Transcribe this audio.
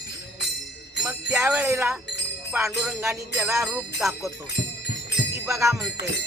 मग त्यावेळेला पांडुरंगाने त्याला रूप दाखवतो की बघा म्हणते.